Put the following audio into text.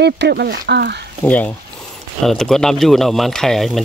ព្រឹកមិនល្អ យ៉ាងហើយតែគាត់ដាំយូរនៅប្រហែលខែហើយមិន។